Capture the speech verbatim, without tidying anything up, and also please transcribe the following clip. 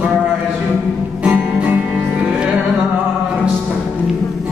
Surprise you, they're not expected.